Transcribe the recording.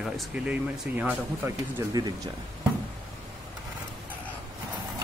इसके लिए मैं इसे यहाँ रखूँ ताकि इसे जल्दी दिख जाए।